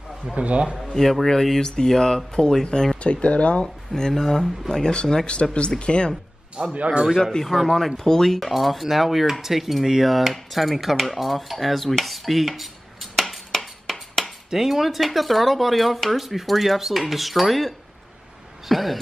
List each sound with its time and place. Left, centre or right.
0.4 s a man's voice: right
1.2 s speech: centre
3.0 s speech: left
3.6 s speech: centre
4.1 s speech: centre
4.6 s speech: centre
6.5 s a man's voice: right
7.7 s speech: centre
8.5 s speech: centre